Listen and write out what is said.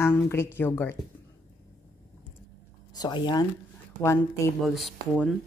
Ng Greek yogurt. So, ayan, 1 tablespoon.